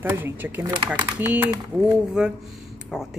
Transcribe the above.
Tá, gente? Aqui é meu caqui, uva, ó, tem.